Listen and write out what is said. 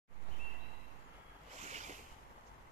(no speech)